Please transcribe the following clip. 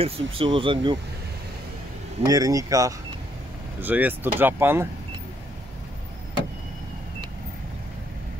Pierwszym przyłożeniu miernika, że jest to Japan.